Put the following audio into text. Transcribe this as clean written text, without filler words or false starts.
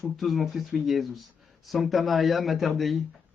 Fructus ventris tui, Iesus. Sancta Maria, Mater Dei,